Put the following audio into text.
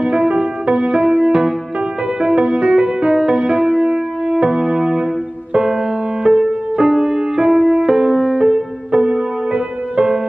(no speech)